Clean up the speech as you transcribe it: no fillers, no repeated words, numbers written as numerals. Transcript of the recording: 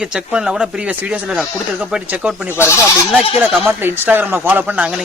Check பண்ணல கூட previous வீடியோஸ்ல நான் கொடுத்துருக்கேன், போயிட்டு செக் அவுட் பண்ணி பாருங்க. அப்படி இல்லைன்னா கீழே கமெண்ட்ல இன்ஸ்டாகிராம்ல ஃபாலோ பண்ணி அங்க.